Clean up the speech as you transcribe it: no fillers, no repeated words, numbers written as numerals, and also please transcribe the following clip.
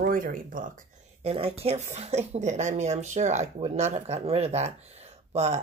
Embroidery book, and I can't find it. I mean, I'm sure I would not have gotten rid of that, but